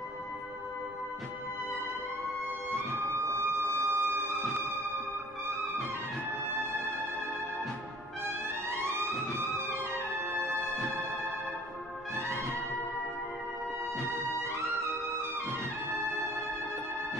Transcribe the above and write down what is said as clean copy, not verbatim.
(no speech)